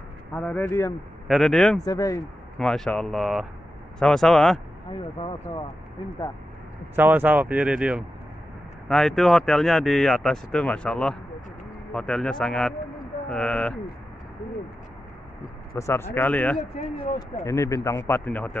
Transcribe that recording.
Ada Radium. Iridium? 7. Masya Allah. Sawa-sawa? Ayo, sawa-sawa. Inta. Sawa-sawa fi Iridium. Nah, itu hotelnya di atas itu, Masya Allah. Hotelnya sangat besar sekali ya. Ini bintang 4 ini hotel.